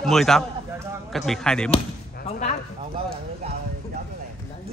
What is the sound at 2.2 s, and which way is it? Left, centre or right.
Speech, left.